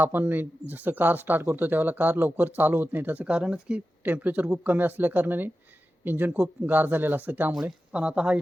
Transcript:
आपण जसं car start करतो त्यावेळेला कार लवकर चालू होत नाही. त्याचं कारणच की टेम्परेचर खूप कमी असल्याकारणाने इंजिन खूप गार झालेलं असतं त्यामुळे. पण आता हा.